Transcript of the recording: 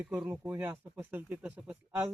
करू नको, हे असं फसल, ते तसं फसल. आज.